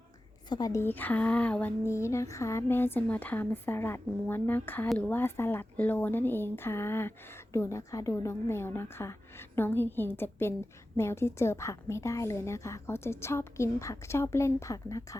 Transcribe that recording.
สวัสดีค่ะ วันนี้นะคะแม่จะมาทำสลัดม้วนนะคะ หรือว่าสลัดโลนั่นเองค่ะ ดูนะคะดูน้องแมวนะคะ น้องเฮงๆจะเป็นแมวที่เจอผักไม่ได้เลยนะคะเขาจะชอบกินผักชอบเล่นผักนะคะ